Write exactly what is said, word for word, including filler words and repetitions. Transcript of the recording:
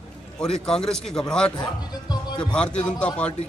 और ये कांग्रेस की घबराहट है कि भारतीय जनता पार्टी।